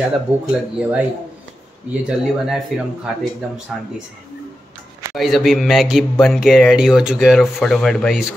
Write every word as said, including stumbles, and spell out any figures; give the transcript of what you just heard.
ज़्यादा भूख लगी है भाई, ये जल्दी बनाए फिर हम खाते एकदम शांति से। गाइस अभी मैगी बन के रेडी हो चुके हैं और फटाफट भाई इसको।